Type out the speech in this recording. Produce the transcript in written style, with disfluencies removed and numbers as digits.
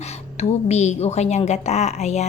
tubig o kanyang gata. Ayan.